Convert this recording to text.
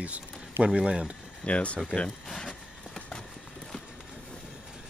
When we land. Yes, okay.